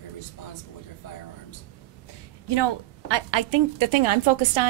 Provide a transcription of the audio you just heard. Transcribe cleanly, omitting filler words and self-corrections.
Irresponsible with their firearms? You know, I think the thing I'm focused on